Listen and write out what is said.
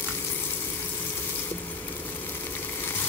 (no speech)